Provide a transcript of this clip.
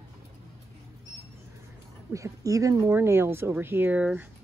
We have even more nails over here.